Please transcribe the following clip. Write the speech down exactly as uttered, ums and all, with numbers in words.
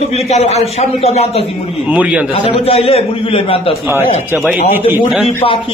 আর সামনে তো আমি আনতাছি মুরগি। মুরগি আনতাছি। চাইলে মুরগিগুলো আমি আনতাছি। আচ্ছা ভাই, মুরগি পাখি।